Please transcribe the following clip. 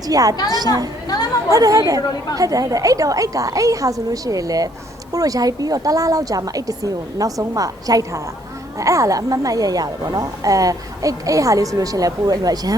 ကြီးရဟုတ်တယ်ဟုတ်တယ်ဟုတ်တယ်ဟုတ်တယ်အဲ့တော့အဲ့ကအဲ့ဟာဆိုလို့ရှိရင်လေကိုတို့ရိုက်ပြီးတော့တလားလောက်ကြာမှအဲ့တစင်းကိုနောက်ဆုံးမှရိုက်ထားတာ။အဲ့ဒါလည်းအမှတ်မှတ်ရရပဲပေါ့နော်အဲအဲ့ဟာလေးဆိုလို့ရှိရင်လည်းပို့တော့ရမ်း။